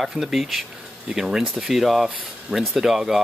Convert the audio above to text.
Back from the beach, you can rinse the feet off, rinse the dog off.